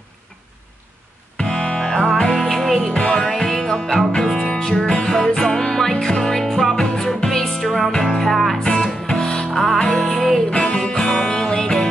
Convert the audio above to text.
I hate worrying about the future, 'cause all my current problems are based around the past. And I hate when you call me late at